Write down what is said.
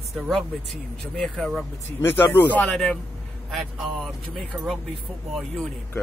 It's the rugby team, Jamaica rugby team. Mr. Bruce. Follow them at Jamaica Rugby Football Union.